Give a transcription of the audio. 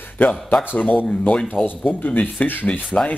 Ja, DAX heute Morgen 9000 Punkte, nicht Fisch, nicht Fleisch.